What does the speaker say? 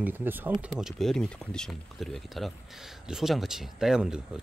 기타인데 상태가 아주 very mint condition 그대로의 기타라 아주 소장가치 다이아몬드.